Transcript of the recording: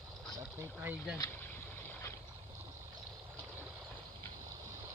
Patay tayo dyan.